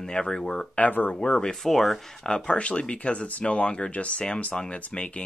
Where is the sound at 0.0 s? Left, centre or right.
Centre.